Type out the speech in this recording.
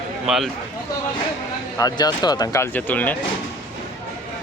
माल आज जास्त होता कालच्या तुलनेत.